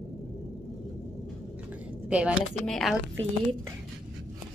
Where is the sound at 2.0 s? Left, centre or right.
Centre.